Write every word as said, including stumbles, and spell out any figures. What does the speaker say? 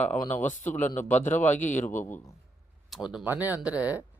ಅವನ ವಸ್ತುಗಳನ್ನು ಭದ್ರವಾಗಿ ಇರುವವು. ಒಂದು ಮನೆ ಅಂದರೆ.